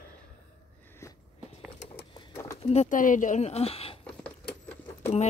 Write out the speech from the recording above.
Punta tayo doon ah. Kung.